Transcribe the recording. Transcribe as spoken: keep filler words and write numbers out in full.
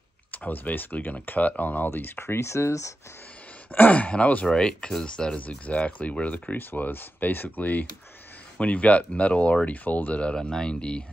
I was basically gonna cut on all these creases, and I was right, 'cause that is exactly where the crease was. Basically, when you've got metal already folded at a ninety,